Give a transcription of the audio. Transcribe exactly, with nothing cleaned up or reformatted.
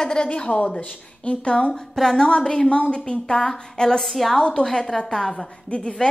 Cadeira de rodas. Então, para não abrir mão de pintar, ela se autorretratava de diversas